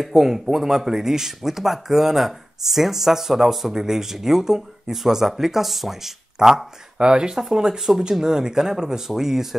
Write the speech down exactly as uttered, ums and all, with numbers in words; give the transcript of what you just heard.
Compondo uma playlist muito bacana, sensacional sobre leis de Newton e suas aplicações, tá? A gente está falando aqui sobre dinâmica, né, professor? Isso,